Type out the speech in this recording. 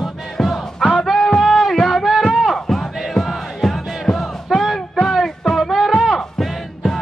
安倍はやめろ。仙台止めろ。